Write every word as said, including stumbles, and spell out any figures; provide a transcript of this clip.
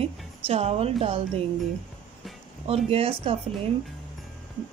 चावल डाल देंगे और गैस का फ्लेम।